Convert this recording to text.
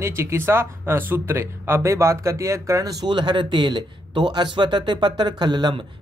चिकित्सा सूत्र। अब बात करती है कर्णशूल हर तेल, तो अश्वत्थ पत्र खललम।